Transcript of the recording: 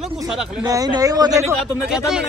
गुस्सा रख लेना। नहीं, वो देखो। तुमने कहा था।